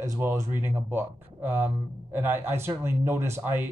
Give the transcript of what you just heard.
As well as reading a book. And I certainly notice I